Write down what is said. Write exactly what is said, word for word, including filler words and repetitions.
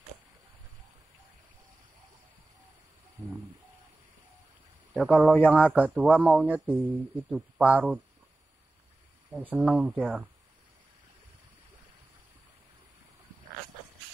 Hmm. Ya kalau yang agak tua maunya di itu diparut, seneng dia.